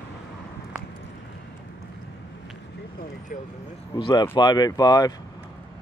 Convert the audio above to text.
Two ponytails in this. Who's that, 585?